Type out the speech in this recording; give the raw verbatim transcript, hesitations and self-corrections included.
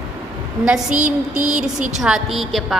नसीम तीर सी छाती के पास।